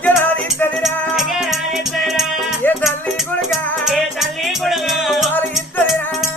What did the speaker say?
ఇద్దరిరా. ఏ తల్లి కొడుకా. ఏ తల్లి కొడుకు. పాలు ఇద్దరిరా.